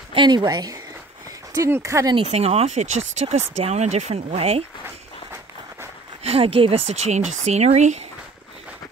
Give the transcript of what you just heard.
Anyway, didn't cut anything off. It just took us down a different way. Gave us a change of scenery.